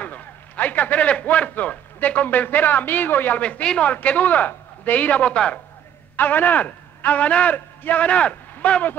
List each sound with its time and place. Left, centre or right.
0.0 s a man's voice: left
3.4 s a man's voice: centre
6.1 s a man's voice: left